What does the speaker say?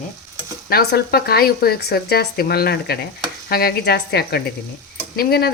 ನಾವು ಸ್ವಲ್ಪ ಕಾಯಿ ಉಪಯೋಗಿಸೋದು ಜಾಸ್ತಿ ಮಲೆನಾಡು ಕಡೆ, ಹಾಗಾಗಿ ಜಾಸ್ತಿ ಹಾಕ್ಕೊಂಡಿದ್ದೀನಿ. ನಿಮಗೇನಾದರೂ.